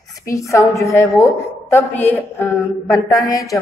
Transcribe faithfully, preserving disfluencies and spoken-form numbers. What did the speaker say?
Speech sound जो है वो तब ये बनता है जब।